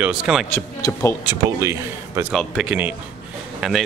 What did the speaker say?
It's kind of like Chipotle, but it's called Pick and Eat. And